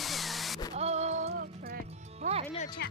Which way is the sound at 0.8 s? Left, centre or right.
Right.